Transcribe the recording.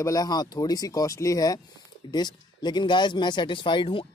है। हाँ, थोड़ी सी कॉस्टली है डिस्क, लेकिन गाइस मैं सेटिस्फाइड हूँ।